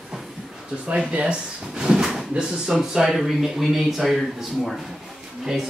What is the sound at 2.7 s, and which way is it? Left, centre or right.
Speech, centre.